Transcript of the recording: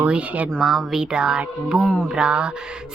Rohit Sharma, Virat, Bumrah.